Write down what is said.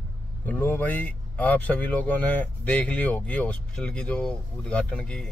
तो लो भाई, आप सभी लोगों ने देख ली होगी हॉस्पिटल की जो उद्घाटन की।